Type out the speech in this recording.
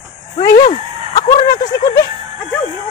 Uy, ayaw. Ako ra na to sa likod, be. Adyaw,